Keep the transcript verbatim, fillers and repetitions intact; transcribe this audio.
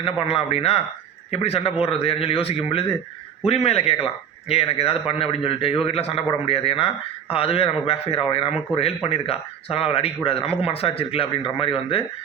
என்ன பண்ணலாம் அப்படின்னா, எப்படி சண்டை போடுறது அப்படின்னு சொல்லி யோசிக்கும் பொழுது உரிமையில் கேட்கலாம். ஏ எனக்கு ஏதாவது பண்ணு அப்படின்னு சொல்லிட்டு. இவகிட்டலாம் சண்டை போட முடியாது, ஏன்னா அதுவே நமக்கு பேக் ஃபயர் ஆகும். நமக்கு ஒரு ஹெல்ப் பண்ணியிருக்கா, ஸோ அதனால் அவளை அடிக்கக்கூடாது, நமக்கு மனசாட்சி இருக்குல்ல அப்படின்ற மாதிரி வந்து.